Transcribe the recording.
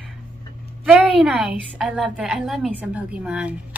Very nice. I love that. I love me some Pokemon.